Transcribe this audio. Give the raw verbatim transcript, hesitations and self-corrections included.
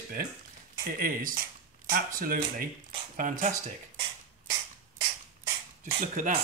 Bit, it is absolutely fantastic. Just look at that.